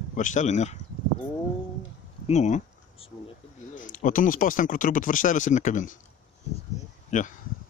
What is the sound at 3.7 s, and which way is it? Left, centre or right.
Speech, left.